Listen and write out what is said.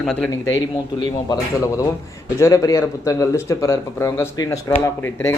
மத்தியில் நீங்கள் தைரியமும் துல்லியமும் பலன் சொல்ல உதவும். ஜோதிட பரிகார புத்தகங்கள் லிஸ்ட்டு பெற இருப்பவங்க ஸ்க்ரீனை ஸ்க்ரால் ஆகக்கூடிய.